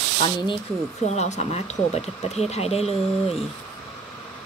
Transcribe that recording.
ตอนนี้นี่คือเครื่องเราสามารถโทรไปประเทศไทยได้เลย